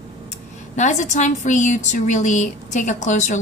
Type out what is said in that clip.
Now is the time for you to really take a closer